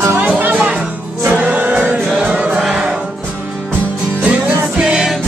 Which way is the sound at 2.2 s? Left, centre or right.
Right.